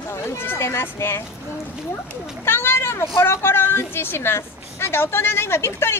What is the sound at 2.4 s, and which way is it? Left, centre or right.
A woman's voice, left.